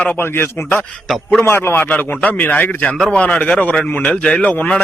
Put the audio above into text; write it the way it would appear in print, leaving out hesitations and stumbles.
ఆరోపణలు చేసుకుంటా తప్పుడు మాటలు మాట్లాడుకుంటా మీ నాయకుడు చంద్రబాబు నాయుడు గారు ఒక 2-3 నెలలు జైల్లో ఉన్నాడు.